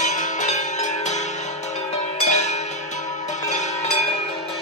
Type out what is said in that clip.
(no speech)